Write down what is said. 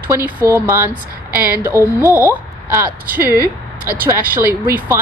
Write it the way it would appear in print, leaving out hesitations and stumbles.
24 months and or more to actually refinance.